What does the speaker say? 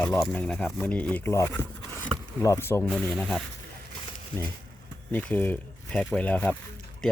รอบหนึ่งนะครับมื้อนี้อีกรอบ รอบส่งมื้อนี้นะครับ นี่คือแพ็คไว้แล้วครับ